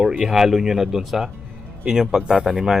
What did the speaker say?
Or ihalo nyo na dun sa inyong pagtataniman.